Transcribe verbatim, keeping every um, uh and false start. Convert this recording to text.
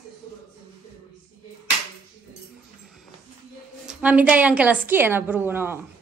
Ma mi dai anche la schiena, Bruno.